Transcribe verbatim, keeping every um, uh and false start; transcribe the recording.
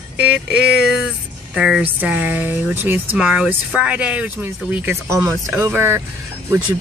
It is Thursday, which means tomorrow is Friday, which means the week is almost over, which would